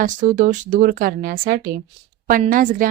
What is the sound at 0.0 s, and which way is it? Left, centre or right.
Speech, right.